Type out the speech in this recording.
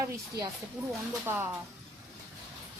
বৃষ্টি আসছে, পুরো অন্ধকার।